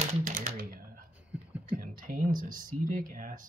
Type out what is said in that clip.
Area contains acetic acid.